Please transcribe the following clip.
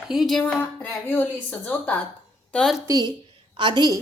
ही जेव्हा रॅव्हिओली सजवतात तर ती आधी.